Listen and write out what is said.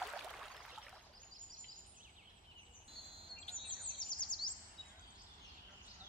(no speech)